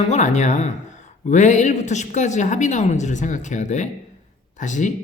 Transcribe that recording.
건 아니야. 왜 1부터 10까지 합이 나오는지를 생각해야 돼. 다시.